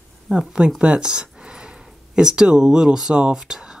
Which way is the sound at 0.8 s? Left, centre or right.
Centre.